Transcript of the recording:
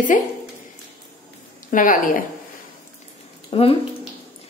इसे लगा लिया है। अब हम